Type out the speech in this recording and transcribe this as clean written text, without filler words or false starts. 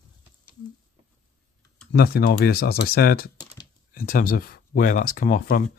Nothing obvious, as I said, in terms of where that's come off from.